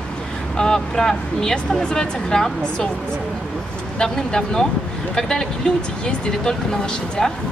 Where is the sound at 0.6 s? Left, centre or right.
Centre.